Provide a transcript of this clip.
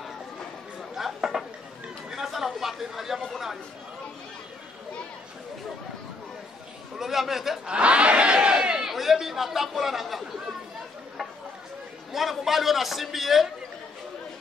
Ninasala partenariat moko na yo. Olobi amen te? Oyebi, natambola na nga, mwana mobali oyo nasimbi ye.